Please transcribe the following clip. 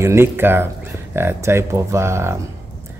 Unique type of.